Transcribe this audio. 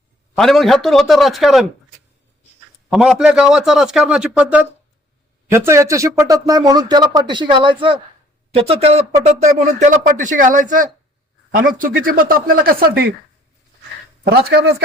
आणि मग ह्यातून होतं राजकारण. मग आपल्या गावाचं राजकारणाची पद्धत, ह्याचं ह्याच्याशी पटत नाही म्हणून त्याला पाठीशी घालायचं, त्याचं त्याला पटत नाही म्हणून त्याला पाठीशी घालायचं. आणि मग चुकीची मत आपल्याला कशासाठी? राजकारणच.